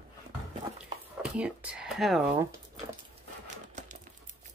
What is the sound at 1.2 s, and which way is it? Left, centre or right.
Speech, centre.